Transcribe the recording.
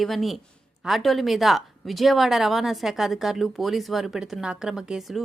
లేవని ఆటోల మీద విజయవాడ రవాణా శాఖ అధికారులు, పోలీసు వారు పెడుతున్న అక్రమ కేసులు.